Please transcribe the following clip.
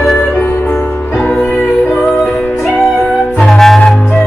Why won't you talk to